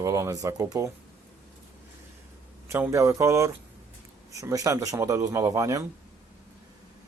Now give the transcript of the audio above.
Zadowolony z zakupu. Czemu biały kolor? Myślałem też o modelu z malowaniem.